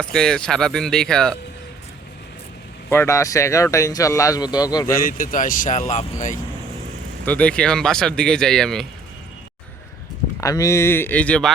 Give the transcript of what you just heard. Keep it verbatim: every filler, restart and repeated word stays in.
আজকে সারাদিন দেখা কয়টা আসে, এগারোটা ইনশাল্লাহ আসবো, দোয়া করবেন। দেরিতে তো আসা লাভ নাই। তো দেখি এখন বাসার দিকে যাই আমি। আমি এই যে।